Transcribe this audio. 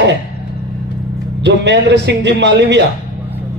है जो महेंद्र सिंह जी मालविया।